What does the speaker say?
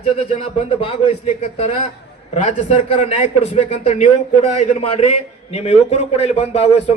ರಾಜ್ಯದ ಜನ ಬಂದು ಭಾಗವಹಿಸ್ಲಿಕ್ಕತ್ತಾರ. ರಾಜ್ಯ ಸರ್ಕಾರ ನ್ಯಾಯ ಕೊಡಿಸ್ಬೇಕಂತ ನೀವು ಕೂಡ ಇದನ್ನ ಮಾಡ್ರಿ. ನಿಮ್ಮ ಯುವಕರು ಕೂಡ ಇಲ್ಲಿ ಬಂದು ಭಾಗವಹಿಸುವ.